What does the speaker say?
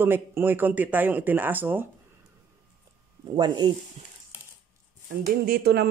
May konti tayong itinaas, oh. 1/8. And then dito naman.